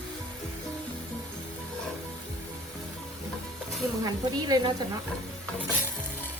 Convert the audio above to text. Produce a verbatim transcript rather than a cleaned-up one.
นี่มึงหันพอดีเลยเนาะจ้ะเนาะ